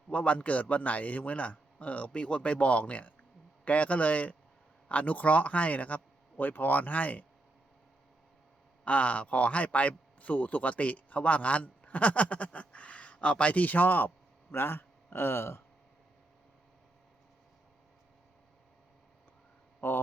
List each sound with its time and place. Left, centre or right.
0.1 s speech: left
8.8 s speech: left
14.5 s speech: left
19.8 s speech: left